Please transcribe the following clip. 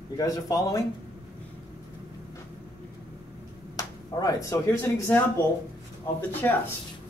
You guys are following? All right, so here's an example of the chest.